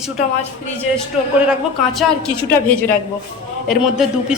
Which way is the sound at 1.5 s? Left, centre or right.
Centre.